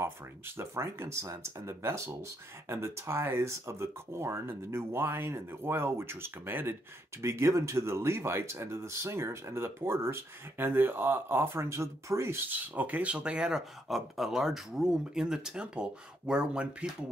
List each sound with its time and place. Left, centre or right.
0.6 s speech: right
12.4 s speech: right